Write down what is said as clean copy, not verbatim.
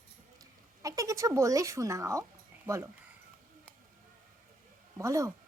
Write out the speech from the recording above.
একটা কিছু বললে শোনাও, বলো বলো।